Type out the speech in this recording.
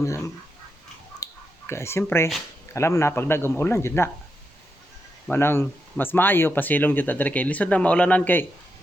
Kaya siyempre, alam na pag dagom ulan jud na. Manang mas maayo pasilong jud ta diri kay lisod na maulanan kay.